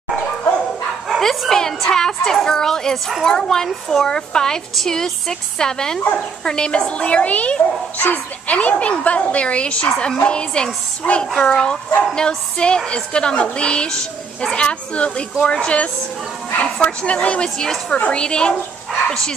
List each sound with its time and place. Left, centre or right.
1.5 s a woman's voice: centre
17.6 s speech: centre
17.9 s speech: left